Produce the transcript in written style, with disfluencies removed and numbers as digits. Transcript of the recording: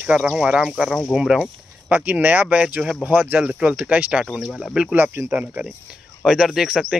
कर रहा हूँ, आराम कर रहा हूँ, घूम रहा हूँ। बाकी नया बैच जो है बहुत जल्द 12th का स्टार्ट होने वाला है, बिल्कुल आप चिंता ना करें। और इधर देख सकते हैं।